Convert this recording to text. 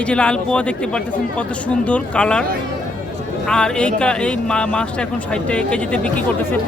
এই যে লাল পোয়া দেখতে পারতেছেন কত সুন্দর কালার। আর এই মাছটা এখন 60 টাকা কেজিতে বিক্রি করতেছে।